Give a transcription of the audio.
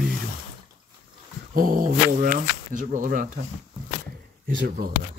Are you doing? Oh, roll around. Is it roll around time? Is it roll around?